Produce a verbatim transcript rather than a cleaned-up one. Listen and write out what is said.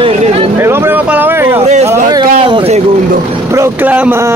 El hombre va para La Vega. Por eso a cada segundo proclama.